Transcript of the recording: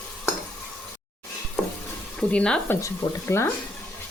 புதினா கொஞ்சம் போட்டுக்கலாம்.